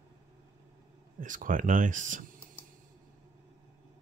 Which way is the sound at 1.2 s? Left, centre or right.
Right.